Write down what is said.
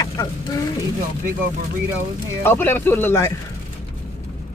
These old big old burritos here. Open up and see what it look like.